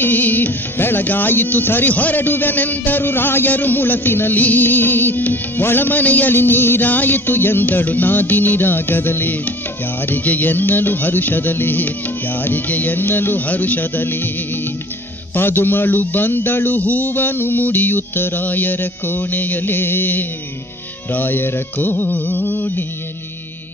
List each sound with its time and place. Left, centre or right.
0.0 s music: left
15.3 s music: left